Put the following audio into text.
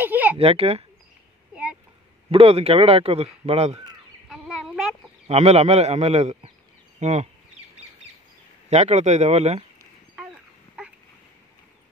ಯಾಕೆ ಬಿಡು, ಅದನ್ನ ಕೆಳಗಡೆ ಹಾಕೋದು ಬೇಡ ಅದು. ಆಮೇಲೆ ಆಮೇಲೆ ಆಮೇಲೆ ಅದು. ಹ್ಞೂ, ಯಾಕೆ ಅಳ್ತಾ ಇದ್ದೆ ಅವಲ್ಲೇ?